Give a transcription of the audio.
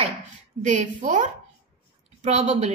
Therefore, probability.